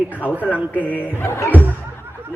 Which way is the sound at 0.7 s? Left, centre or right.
Left.